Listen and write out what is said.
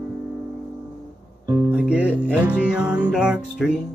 I get edgy on dark streets.